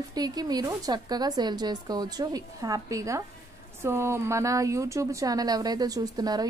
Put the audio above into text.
50కి మీరు చక్కగా సేల్ చేసుకోవచ్చు హ్యాపీగా. సో మన యూట్యూబ్ ఛానల్ ఎవరైతే చూస్తున్నారో